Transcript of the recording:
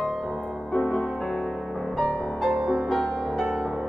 (no speech)